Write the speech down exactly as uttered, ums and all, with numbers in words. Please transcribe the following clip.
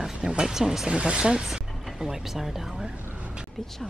Their wipes are only seventy-five cents. The wipes are a dollar. Beach towel.